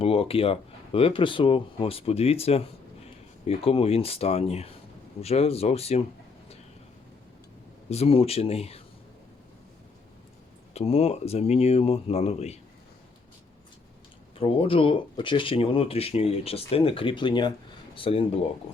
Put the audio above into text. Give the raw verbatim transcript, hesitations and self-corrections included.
Блок я випресував, ось подивіться, в якому він стані. Вже зовсім змучений. Тому замінюємо на новий. Проводжу очищення внутрішньої частини кріплення салінблоку.